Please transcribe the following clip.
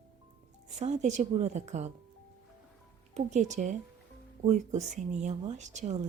Sadece burada kal. Bu gece uyku seni yavaşça alacak.